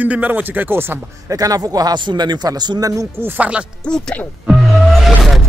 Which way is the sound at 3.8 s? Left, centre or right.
Centre.